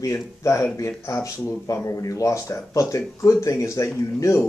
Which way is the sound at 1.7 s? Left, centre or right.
Left.